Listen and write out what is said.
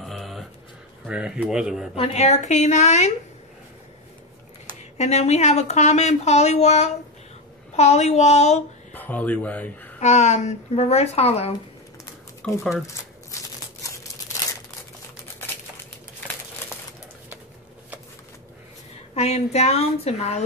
Rare. He was a rare. An Arcanine. And then we have a common Poliwall. Poliwag. Reverse holo. Gold card. I am down to my